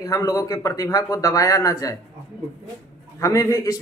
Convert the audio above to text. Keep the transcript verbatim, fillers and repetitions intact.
हम लोगों के प्रतिभा को दबाया ना जाए। हमें भी इस।